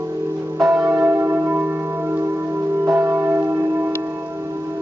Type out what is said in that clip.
(no speech)